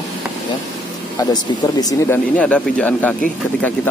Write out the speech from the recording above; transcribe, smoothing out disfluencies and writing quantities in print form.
Ya. Ada speaker di sini dan ini ada pijakan kaki ketika kita